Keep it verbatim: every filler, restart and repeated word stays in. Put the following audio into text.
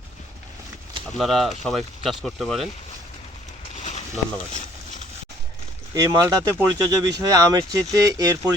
আপনারা সবাই চাষ করতে পারেন। ধন্যবাদ। এই মালটাতে পরিচর্যা বিষয়ে আমের চেয়ে এর।